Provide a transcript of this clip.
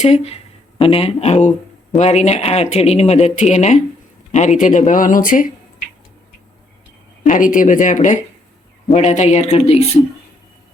છે અને આવું વારીને આ હથેળીની મદદથી એને આ રીતે દબાવવાનું છે. આ રીતે બધા આપણે વડા તૈયાર કરી દઈશું.